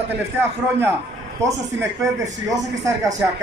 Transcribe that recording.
Τα τελευταία χρόνια τόσο στην εκπαίδευση όσο και στα εργασιακά.